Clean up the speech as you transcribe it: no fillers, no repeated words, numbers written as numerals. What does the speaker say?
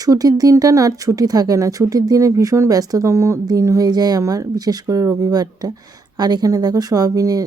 ছুটির দিনটা না আর ছুটি থাকে না, ছুটির দিনে ভীষণ ব্যস্ততম দিন হয়ে যায় আমার, বিশেষ করে রবিবারটা। আর এখানে দেখো সয়াবিনের।